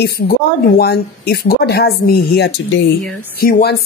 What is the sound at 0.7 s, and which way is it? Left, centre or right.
Speech, left.